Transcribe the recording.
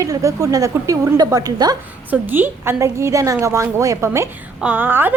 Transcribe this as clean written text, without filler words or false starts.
வீட்டில் இருக்க அந்த குட்டி உருண்டை பாட்டில் தான். ஸோ கீ, அந்த கீ தான் நாங்கள் வாங்குவோம் எப்போவுமே. அது.